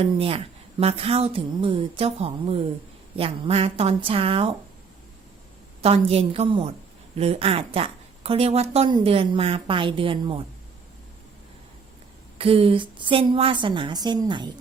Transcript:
เนี่ยมาเข้าถึงมือเจ้าของมืออย่างมาตอนเช้า ตอนเย็นก็หมด หรืออาจจะเขาเรียกว่าต้นเดือนมาปลายเดือนหมด คือเส้นวาสนาเส้นไหน